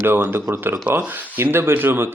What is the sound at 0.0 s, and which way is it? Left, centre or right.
Speech, right.